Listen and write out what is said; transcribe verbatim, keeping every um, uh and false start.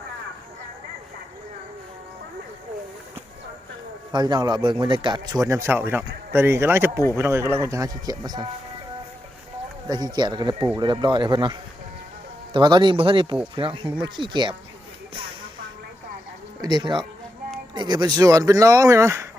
พาพี่น้องเลาะเบิ่งบรรยากาศสวนยามเช้าพี่น้องตอนนี้กำลังจะปลูกพี่น้องเอ้ยกำลังจะหาขี้เกียจมาใส่ ได้ขี้เกียจแล้วก็ได้ปลูกเรียบร้อยแล้วเพิ่นเนาะ แต่ว่าตอนนี้บ่ทันได้ปลูกพี่น้องมันมาขี้แกบ เดี๋ยวพี่น้อง นี่ก็เป็นสวนเป็นน้องพี่น้อง